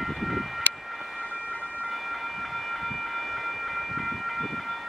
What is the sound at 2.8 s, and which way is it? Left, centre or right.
Train, centre.